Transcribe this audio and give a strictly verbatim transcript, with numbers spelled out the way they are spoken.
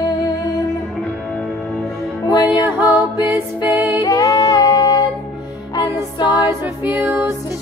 When your hope is fading and the stars refuse to